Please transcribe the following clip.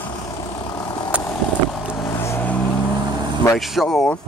My shovel.